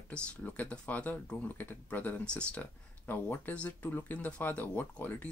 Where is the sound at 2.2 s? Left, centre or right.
Centre.